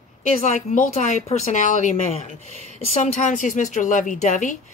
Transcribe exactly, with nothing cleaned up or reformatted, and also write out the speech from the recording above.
is like multi-personality man. Sometimes he's Mister Lovey-Dovey.